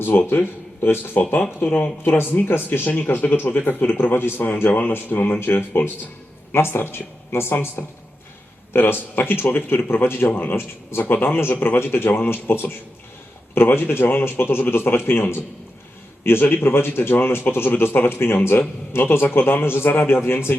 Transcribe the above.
Złotych to jest kwota, która znika z kieszeni każdego człowieka, który prowadzi swoją działalność w tym momencie w Polsce. Na starcie, na sam start. Teraz taki człowiek, który prowadzi działalność, zakładamy, że prowadzi tę działalność po coś. Prowadzi tę działalność po to, żeby dostawać pieniądze. Jeżeli prowadzi tę działalność po to, żeby dostawać pieniądze, no to zakładamy, że zarabia więcej.